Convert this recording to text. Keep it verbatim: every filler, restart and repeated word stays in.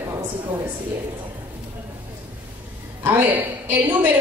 Vamos a ir con el siguiente. A ver, el número.